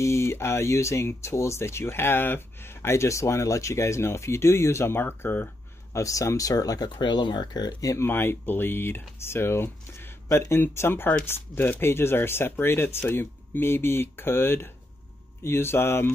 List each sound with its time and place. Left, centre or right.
0.0 s speech: left
5.9 s speech: left
8.1 s speech: left